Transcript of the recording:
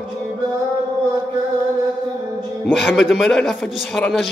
Mohamed Mala, il a fait du سحر.